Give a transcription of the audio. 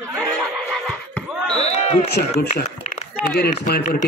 Good shot, good shot. Again it's point for.